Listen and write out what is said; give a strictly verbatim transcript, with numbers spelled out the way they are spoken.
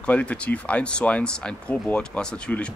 Qualitativ eins zu eins ein Pro-Board, was natürlich